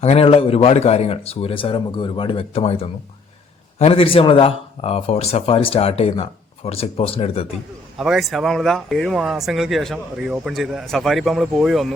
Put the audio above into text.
അങ്ങനെയുള്ള ഒരുപാട് കാര്യങ്ങൾ സൂര്യ സാർ നമുക്ക് ഒരുപാട് വ്യക്തമായി തന്നു. അങ്ങനെ തിരിച്ച് നമ്മളിതാ forest safari start ചെയ്യുന്ന ഫോറസ്റ്റ് ചെക്ക് പോസ്റ്റിന്റെ അടുത്തെത്തി. അപ്പോൾ ഗൈസ്, അപ്പോൾ നമ്മളിതാ 7 മാസങ്ങൾക്ക് ശേഷം റീ ഓപ്പൺ ചെയ്ത സഫാരി ഇപ്പോൾ നമ്മൾ പോയി വന്നു.